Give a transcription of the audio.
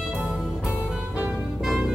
(no speech)